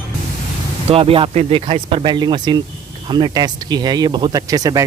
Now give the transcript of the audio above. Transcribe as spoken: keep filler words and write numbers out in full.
तो अभी आपने देखा इस पर वेल्डिंग मशीन हमने टेस्ट की है, ये बहुत अच्छे से वेल्ड।